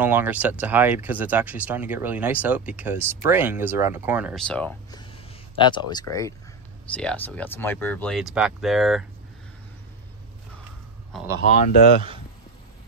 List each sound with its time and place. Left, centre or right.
0.0 s speech: centre
5.6 s speech: centre
11.4 s speech: left